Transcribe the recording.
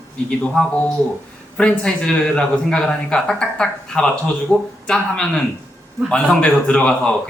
이기도 하고 프랜차이즈라고 생각을 하니까 딱딱딱 다 맞춰주고 짠 하면은 완성돼서 들어가서.